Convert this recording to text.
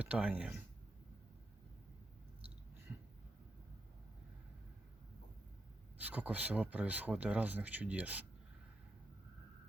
Питанием. Сколько всего происходит разных чудес.